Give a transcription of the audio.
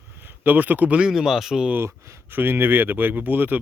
Добре, що кобилів нема, що він не виде, бо якби були, то.